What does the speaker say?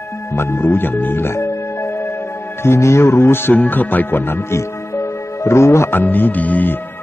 มันรู้อย่างนี้แหละ ทีนี้รู้ซึ้งเข้าไปกว่านั้นอีก รู้ว่าอันนี้ดี